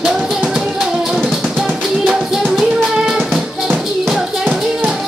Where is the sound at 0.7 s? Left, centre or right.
Centre.